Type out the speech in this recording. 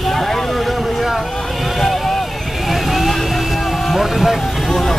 Side में हो जाओ भैया, मोटरसाइकिल।